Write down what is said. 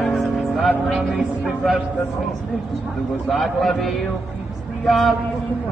Zato misli zašto smisliš, dugo zaglavi u kisti, ali.